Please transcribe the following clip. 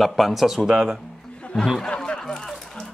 La panza sudada.